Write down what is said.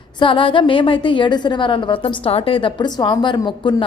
So అలాగా మేమైతే 7 శనివారాల వ్రతం స్టార్ట్ అయ్యేటప్పుడు స్వామివారి మొక్కున్నాము.